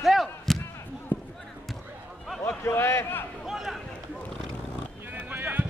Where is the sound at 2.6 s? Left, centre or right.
Left.